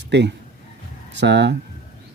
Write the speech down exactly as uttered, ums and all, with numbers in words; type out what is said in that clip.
Sa.